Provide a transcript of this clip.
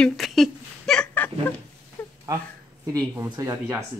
病。好，弟弟，我们测一下地下室。